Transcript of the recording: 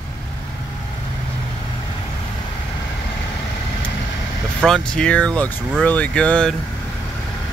The front here looks really good.